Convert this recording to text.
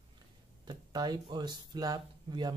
The type of flap we are